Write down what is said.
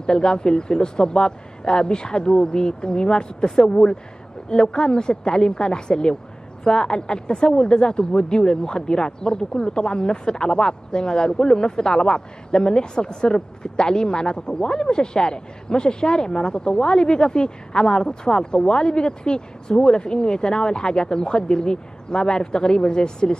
تلقاهم في الاسطبات بيشحدوا، بيمارسوا التسول. لو كان مشى التعليم كان أحسن له. فالتسول ده ذاته بوديه للمخدرات برضه، كله طبعا منفذ على بعض زي ما قالوا، كله منفذ على بعض. لما يحصل تسرب في التعليم معناته طوالي مشى الشارع، مشى الشارع معناته طوالي بقى في عمارة أطفال، طوالي بقت في سهولة في انه يتناول حاجات المخدر دي، ما بعرف تقريبا زي.